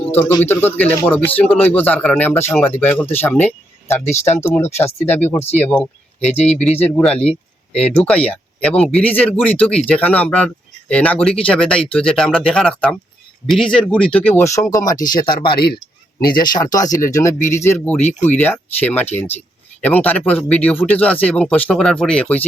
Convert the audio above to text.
তর্ক বিতর্কত গেলে বড় বিশৃঙ্খল হইব, যার কারণে আমরা সাংবাদিক ভাই সামনে তার দৃষ্টান্তমূলক শাস্তি দাবি করছি। এবং এই যে এই ব্রিজের গুড়ালি ঢুকাইয়া এবং ব্রিজের গুড়ি তো কি, যেখানে আমরা নাগরিক হিসাবে দায়িত্ব যেটা আমরা দেখা রাখতাম, ব্রিজের গুড়ি থেকে অসংখ্য মাটি সে তার বাড়ির নিজের স্বার্থ হাসিলের জন্য ব্রিজের গুড়ি কুইরা সে মাটি আনছে এবং তার ভিডিও ফুটেজও আছে এবং প্রশ্ন করার পরে কইছে।